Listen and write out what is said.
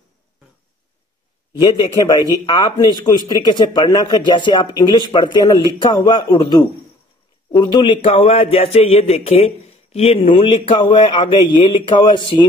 ये देखें भाई जी, आपने इसको इस तरीके से पढ़ना कि जैसे आप इंग्लिश पढ़ते हैं ना, लिखा हुआ उर्दू, उर्दू लिखा हुआ है। जैसे ये देखें ये नून लिखा हुआ है, आगे ये लिखा हुआ है, सीन।